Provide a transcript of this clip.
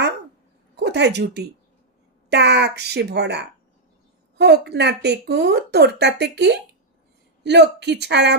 কোথায় ঝুটি? টাক সে ভরা। হোক না টেকু, তোর তাতে কি? লক্ষ্মী ছাড়া।